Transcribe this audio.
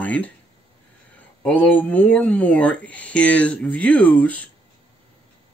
Although more and more his views